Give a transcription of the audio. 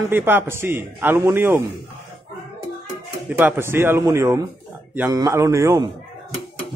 Pipa besi aluminium. Pipa besi aluminium yang aluminium.